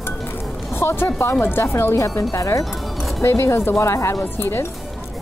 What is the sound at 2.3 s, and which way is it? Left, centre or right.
Speech, left.